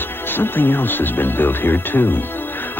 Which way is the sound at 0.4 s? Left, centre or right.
Left.